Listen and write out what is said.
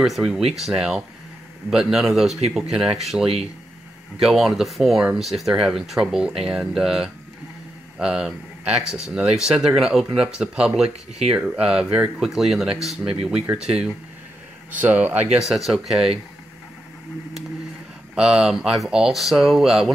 Or 3 weeks now, but none of those people can actually go onto the forums if they're having trouble and access them. Now, they've said they're going to open it up to the public here very quickly in the next maybe week or two, so I guess that's okay. I've also, one